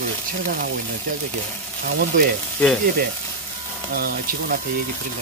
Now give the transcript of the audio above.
생산하고 있는 저쪽에 강원도에 예. 에 직원한테 얘기 들은.